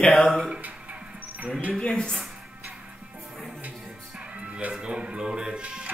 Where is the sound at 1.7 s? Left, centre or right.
Centre.